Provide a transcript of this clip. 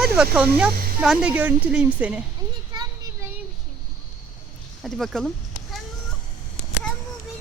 Hadi bakalım yap. Ben de görüntüleyeyim seni. Anne sen de benim şimdi. Hadi bakalım. Sen bu.